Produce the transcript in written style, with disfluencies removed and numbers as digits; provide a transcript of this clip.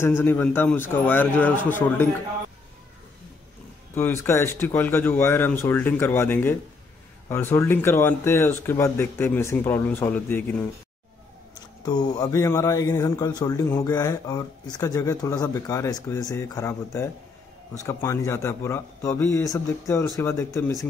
Sense नहीं बनता। हम उसका वायर जो है उसको सोल्डिंग, तो इसका HT coil का जो वायर है हम सोल्डिंग करवा देंगे और सोल्डिंग करवाते हैं उसके बाद देखते हैं missing problem solve होती है कि नहीं। तो अभी हमारा ignition coil soldering हो गया है और इसका जगह थोड़ा सा बेकार है, इसकी वजह से ये ख़राब होता है, उसका पानी जाता है पूरा। तो अभी ये सब देखते हैं और उसके बाद देखते हैं मिसिंग।